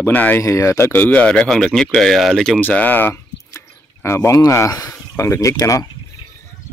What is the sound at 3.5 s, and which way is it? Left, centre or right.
Speech, left.